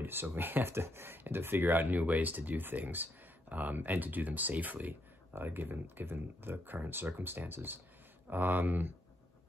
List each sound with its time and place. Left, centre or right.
0.0 s speech: right